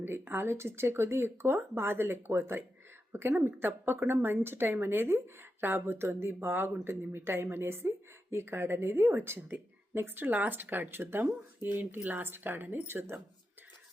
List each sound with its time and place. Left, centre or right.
0.0 s a woman's voice: right